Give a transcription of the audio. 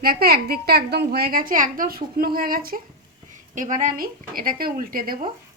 দেখো একদিকটা একদম হয়ে গেছে, একদম শুকনো হয়ে গেছে। এবারে আমি এটাকে উল্টে দেব।